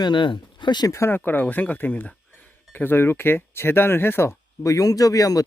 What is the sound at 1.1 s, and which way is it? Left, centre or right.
Speech, left.